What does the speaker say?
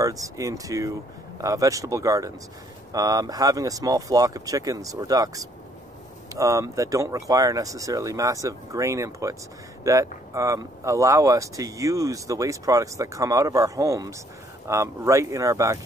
Into vegetable gardens, having a small flock of chickens or ducks that don't require necessarily massive grain inputs, that allow us to use the waste products that come out of our homes right in our backyard.